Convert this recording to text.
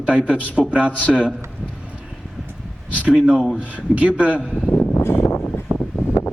Tutaj we współpracy z gminą Giby.